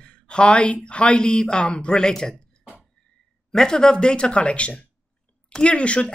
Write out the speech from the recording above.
Highly related. Method of data collection. Here you should